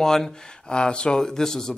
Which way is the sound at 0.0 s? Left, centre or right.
Centre.